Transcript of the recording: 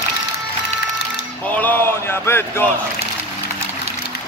Polonia Bydgoszcz.